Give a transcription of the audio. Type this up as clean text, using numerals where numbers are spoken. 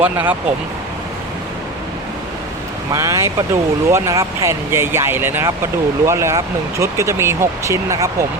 วนนะครับผม ไม้ประดู่ล้วนนะครับ แผ่นใหญ่ ๆ เลยนะครับ ประดู่ล้วนเลยครับ1ชุดก็จะมี 6 ชิ้นนะครับผม